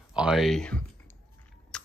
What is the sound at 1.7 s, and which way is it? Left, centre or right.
Biting, centre.